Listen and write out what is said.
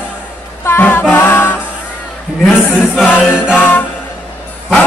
Papá, me hace falta.